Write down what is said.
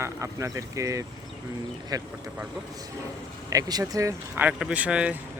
আপনাদেরকে হেল্প করতে পারবো। একই সাথে আরেকটা বিষয়।